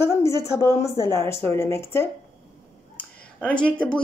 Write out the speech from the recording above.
Bakalım bize tabağımız neler söylemekte. Öncelikle bu